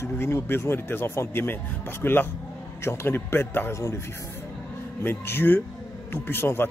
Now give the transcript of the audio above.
Subvenir aux besoins de tes enfants demain. Parce que là, tu es en train de perdre ta raison de vivre. Mais Dieu Tout-Puissant va